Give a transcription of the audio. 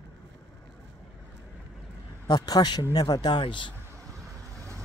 Our passion never dies.